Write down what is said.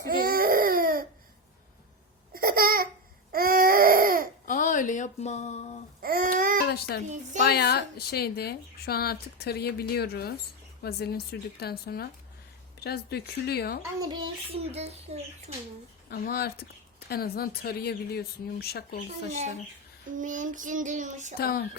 Aa, öyle yapma. Arkadaşlar bayağı şeydi. Şu an artık tarayabiliyoruz. Vazelin sürdükten sonra. Biraz dökülüyor. Anne, benim şimdi sürsene. Ama artık en azından tarayabiliyorsun. Yumuşak oldu saçları. Benim şimdi yumuşak. Tamam.